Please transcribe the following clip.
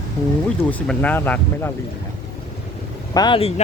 โอ้ยดูสิมันน่ารักไหมล่ะลิงนะ ป้าลิง